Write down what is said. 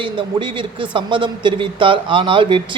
இந்த முடிவிற்கு சம்மதம் தெரிவித்தார். ஆனால் வெற்றி.